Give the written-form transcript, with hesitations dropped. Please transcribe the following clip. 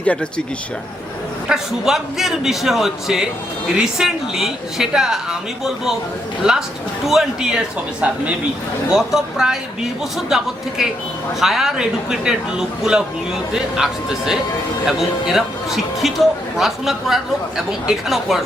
একটা চিকিৎসা। একটা সৌভাগ্যের বিষয় হচ্ছে রিসেন্টলি, সেটা আমি বলবো লাস্ট 20 ইয়ার্স হবে স্যার মেবি, গত প্রায় 20 বছর যাবত থেকে হায়ার এডুকেটেড লোকগুলা হোমিওতে আসতেছে এবং এরা শিক্ষিত, পড়াশোনা করার লোক এবং এখানেও পড়াশোনা।